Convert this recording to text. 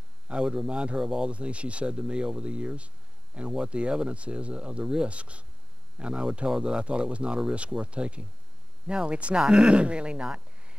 I would remind her of all the things she said to me over the years and what the evidence is of the risks. And I would tell her that I thought it was not a risk worth taking. No, it's not. It's really not.